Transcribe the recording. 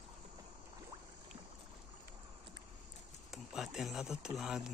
Estão batendo lá do outro lado.